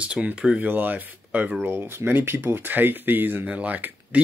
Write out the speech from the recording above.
To improve your life overall. Many people take these and they're like,